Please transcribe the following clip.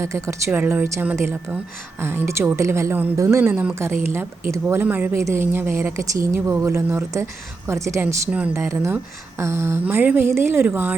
ഒക്കെ കുറച്ച് വെള്ളം ഒഴിച്ചാൽ മതിയല്ലോ. അപ്പോൾ അതിന്റെ ചുവട്ടിൽ വല്ലതും ഉണ്ടോയെന്ന് തന്നെ നമുക്കറിയില്ല. ഇതുപോലെ മഴ പെയ്ത് കഴിഞ്ഞാൽ വേരൊക്കെ ചീഞ്ഞു പോകുമല്ലോ എന്നോർത്ത് കുറച്ച് ടെൻഷനും ഉണ്ടായിരുന്നു. മഴ പെയ്തതിൽ ഒരുപാട്.